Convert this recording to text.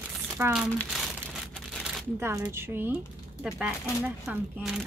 It's from Dollar Tree, the bat and the pumpkin.